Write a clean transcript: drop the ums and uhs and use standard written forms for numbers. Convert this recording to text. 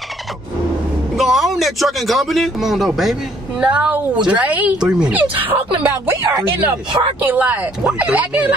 You gonna own that trucking company? Come on though, baby. No, Dre. 3 minutes. What are you talking about? We are in a parking lot. Why are you acting